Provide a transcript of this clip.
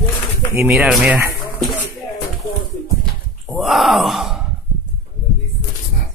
Y mirar, mirar. ¡Wow!